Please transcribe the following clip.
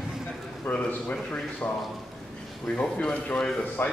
For this wintry song. We hope you enjoy the